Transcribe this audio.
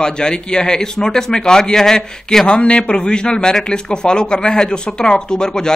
जारी किया है। इस नोटिस में कहा गया है कि हमने provisional merit list को फॉलो करना है जो 17 अक्टूबर को जारी।